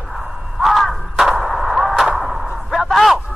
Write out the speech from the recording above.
不要动！